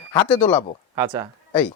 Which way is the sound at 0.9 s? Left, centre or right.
Centre.